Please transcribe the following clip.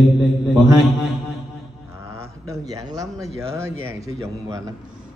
1 2. Đơn giản lắm, nó dễ dàng sử dụng và nó.